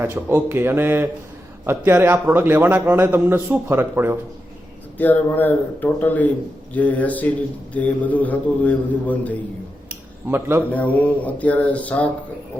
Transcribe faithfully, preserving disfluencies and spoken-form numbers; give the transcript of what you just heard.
છો, ઓકે. અને અત્યારે આ પ્રોડક્ટ લેવાના કારણે તમને શું ફરક પડ્યો? અત્યારે મને ટોટલી જે એસિડ જે બધું થતું હતું એ બધું બંધ થઈ ગયું. મતલબ? અને હું અત્યારે શાક.